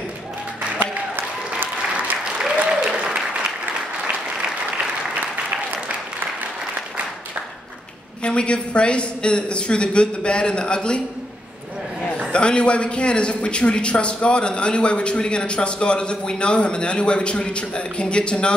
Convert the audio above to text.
Can we give praise through the good, the bad, and the ugly? Yes. The only way we can is if we truly trust God, and the only way we're truly going to trust God is if we know Him, and the only way we truly can get to know